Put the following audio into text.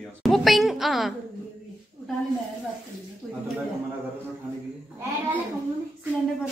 वो पिंक, हाँ। उठा लेना यार, बात कर लेना। हाँ, तो मैं मना कर रहा हूँ उठाने के लिए। सिलेंडर।